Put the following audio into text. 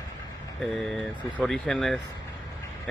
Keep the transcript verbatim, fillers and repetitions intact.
Eh, sus orígenes.